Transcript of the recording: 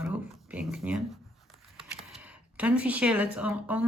Pięknie. Ten wisielec, on